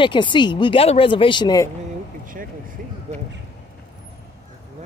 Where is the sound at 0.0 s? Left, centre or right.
Left.